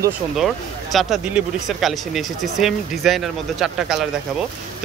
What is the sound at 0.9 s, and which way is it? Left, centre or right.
Speech, centre.